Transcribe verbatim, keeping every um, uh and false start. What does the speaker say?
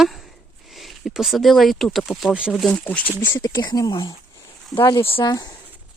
І посадила, і тут попався один кущик. Більше таких немає. Далі все.